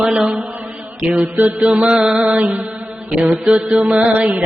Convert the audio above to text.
বলো, কেউ তো তোমায়, কেউ তো তোমায়।